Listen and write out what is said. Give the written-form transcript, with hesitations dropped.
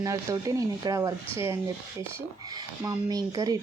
తోటి నేను ఇక్కడ వర్క్ చేయని చెప్పేసి మమ్మీ ఇంకా.